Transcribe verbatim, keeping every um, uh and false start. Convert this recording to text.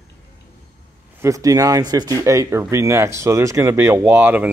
fifty-nine, fifty-eight will be next. So there's gonna be a wad of